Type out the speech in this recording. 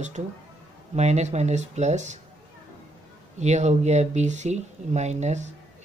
To minus minus plus, ये हो गया BC minus.